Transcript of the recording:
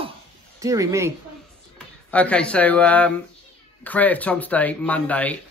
Dearie me. Okay, so Creative Tom today, Monday.